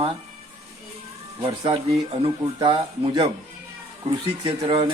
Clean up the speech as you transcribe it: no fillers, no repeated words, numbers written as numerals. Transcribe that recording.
વરસાદની અનુકૂળતા મુજબ કૃષિ ક્ષેત્રને.